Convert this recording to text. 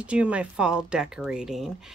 Do my fall decorating.